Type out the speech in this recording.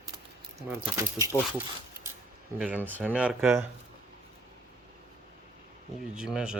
W bardzo prosty sposób. Bierzemy sobie miarkę i widzimy, że